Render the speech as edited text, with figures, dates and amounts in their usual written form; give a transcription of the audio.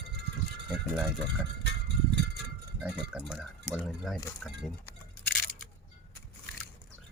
ให้เป็นลายเดียวกัน ลายเดียวกันบ่ล่ะบ่แม่นลายเดียวกันนี่